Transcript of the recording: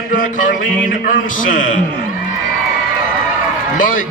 Carlene Urmson. Mike.